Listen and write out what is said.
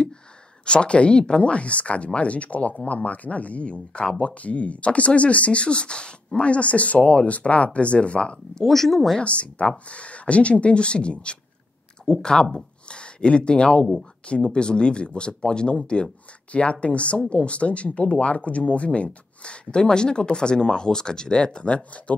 Só que aí, para não arriscar demais, a gente coloca uma máquina ali, um cabo aqui. Só que são exercícios mais acessórios para preservar. Hoje não é assim, tá? A gente entende o seguinte: o cabo, ele tem algo que no peso livre você pode não ter, que é a tensão constante em todo o arco de movimento. Então imagina que eu estou fazendo uma rosca direta, né? Então